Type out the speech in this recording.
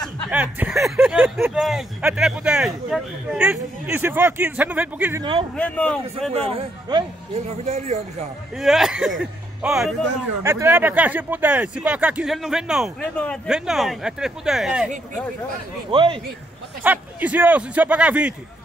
É 3 por 10. É 3 por 10. E se for 15, você não vende por 15 não? Vem não, vem não. Oi? Ele já vende a Eliane já. E é? Ó, é 3 abacaxi por 10. Se colocar 15 ele não vende não. Vende não, é 3 por 10. Oi? Ah, e se eu pagar 20?